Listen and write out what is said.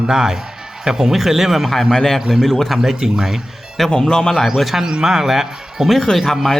ได้ แต่ผมไม่เคยเล่นแวมไพร์ไม้แรกเลยไม่รู้ว่าทำได้จริงไหม แต่ผมลองมาหลายเวอร์ชั่นมากแล้ว ผมไม่เคยทำไม้